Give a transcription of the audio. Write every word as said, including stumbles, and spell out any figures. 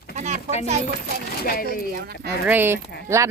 ขนาดคนใส่คนใส่นี่ไม่ได้ครึ่งเดียวนะคะ เรลั่น